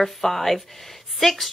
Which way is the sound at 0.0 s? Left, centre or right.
Centre.